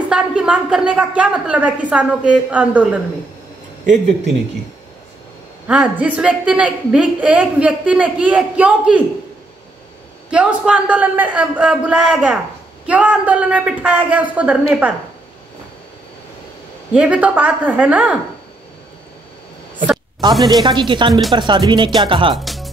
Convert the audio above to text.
खालिस्तान की मांग करने का क्या मतलब है किसानों के आंदोलन में? एक व्यक्ति ने की। हाँ, जिस व्यक्ति ने भी, एक व्यक्ति ने की है, क्यों की? क्यों उसको आंदोलन में बुलाया गया? क्यों आंदोलन में बिठाया गया उसको धरने पर? ये भी तो बात है ना। आपने देखा कि किसान बिल पर साध्वी ने क्या कहा।